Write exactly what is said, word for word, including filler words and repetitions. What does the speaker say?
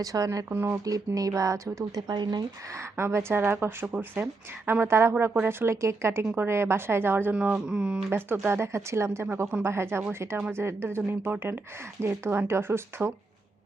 ছয়নের কোনো ক্লিপ নেই বা ছবি তুলতে পারি নাই, বেচারা কষ্ট করছে। আমরা তাড়াহুড়া করে আসলে কেক কাটিং করে বাসায় যাওয়ার জন্য ব্যস্ততা দেখাচ্ছিলাম যে আমরা কখন বাসায় যাব, সেটা আমাদের জন্য ইম্পর্ট্যান্ট, যেহেতু আন্টি অসুস্থ।